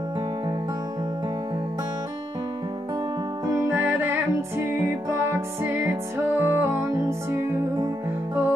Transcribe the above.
And that empty box, it haunts you.